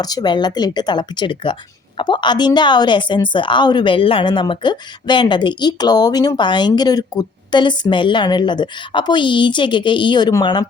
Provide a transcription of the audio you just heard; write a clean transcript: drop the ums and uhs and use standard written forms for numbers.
കുറച്ച് വെള്ളത്തിലിട്ട് തിളപ്പിച്ചെടുക്കുക. അപ്പോൾ അതിന്റെ ആ ഒരു എസെൻസ്, ആ ഒരു വെള്ളമാണ് നമുക്ക് വേണ്ടത്. ഈ ക്ലോവിനും ഭയങ്കര ഒരു കുത്തൽ സ്മെല്ലാണ് ഉള്ളത്. അപ്പോൾ ഈ ഈച്ചയ്ക്കൊക്കെ ഈ ഒരു മണം